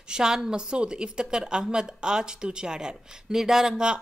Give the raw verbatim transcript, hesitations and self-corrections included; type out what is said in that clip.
షాన్ మసూద్, ఇఫ్తిఖర్ అహ్మద్ ఆచితూచి ఆడారు. నిడారంగా.